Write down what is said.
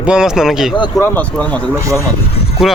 পোয়া মাছ না নাকি? কোরাল মাছ, কোরাল মাছ, এগুলো কোরাল মাছ।